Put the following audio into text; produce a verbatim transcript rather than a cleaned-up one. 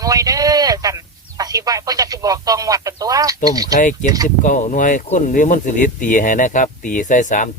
หน่วยเด้อสั่นอธิบายเพิ่นก็สิบอกตองวัดตัว ต้มไข่เจ็ดสิบเก้าหน่วยคุณวิมลสิริตีให้นะครับ ตีใส่สาม